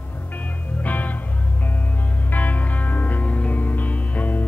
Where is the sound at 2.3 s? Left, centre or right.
Left.